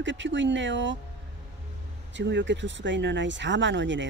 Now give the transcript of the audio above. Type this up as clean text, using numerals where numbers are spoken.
이렇게 피고 있네요. 지금 이렇게 두수가 있는 아이 4만원이네요.